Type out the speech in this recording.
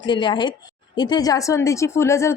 आहेत. इथे जास्वंदीची फुलं जर.